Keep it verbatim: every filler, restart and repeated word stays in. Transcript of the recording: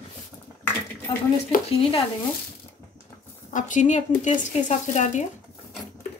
अब हम इसमें चीनी डालेंगे। आप चीनी अपने टेस्ट के हिसाब से डालिए।